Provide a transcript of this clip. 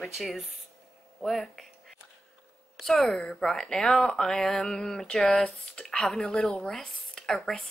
Which is work. So right now I am just having a little rest, a rest.